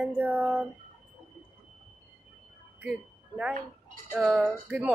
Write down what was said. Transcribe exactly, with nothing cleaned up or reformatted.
And uh, good night, uh, good morning.